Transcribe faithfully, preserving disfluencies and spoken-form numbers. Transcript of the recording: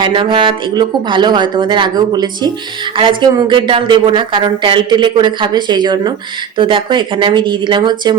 ফেনা ভাত এগুলো খুব ভালো হয়, তোমাদের আগেও বলেছি। আর আজকে মুগের ডাল দেবো না, কারণ টেল টেলে করে খাবে সেই জন্য। তো দেখো এখানে আমি দিয়ে দিলাম হচ্ছে।